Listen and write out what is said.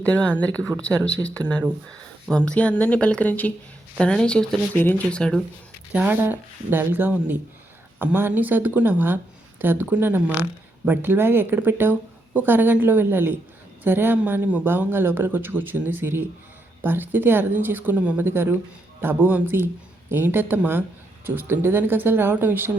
ఇద్దరు అందరికీ food serve చేస్తున్నారు. వంశీ అందరినీ పలకరించి తననే చూస్తున్న సిరిని చూశాడు. చాలా డల్గా ఉంది. అమ్మా అన్నీ సర్దుకున్నావా? సర్దుకున్నానమ్మా. బట్టల బ్యాగ్ ఎక్కడ పెట్టావు? ఒక అరగంటలో వెళ్ళాలి. సరే అమ్మా అని ముభావంగా లోపలికి వచ్చి కూర్చుంది సిరి. పరిస్థితి అర్థం చేసుకున్న మమత గారు, బాబు వంశీ, ఏంటత్తమ్మా చూస్తుంటే దానికి అసలు రావటం ఇష్టం.